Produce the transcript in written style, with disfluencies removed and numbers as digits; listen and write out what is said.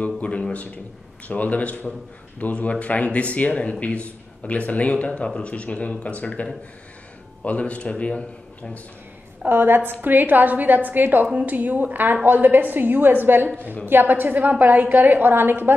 Good university. So all the best for those who are trying this year, and please अगले साल नहीं होता है तो आप रूसी को कंसल्ट करें। All the best to everyone. Thanks. That's great, Rajveer. That's great talking to you, and all the best to you as well. कि आप अच्छे से वहाँ पढ़ाई करें और आने के बाद।